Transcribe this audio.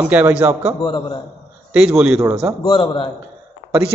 क्या है भाई साहब आपका? गौरव राय। तेज बोलिए थोड़ा सा। गौरव राय। परिचय।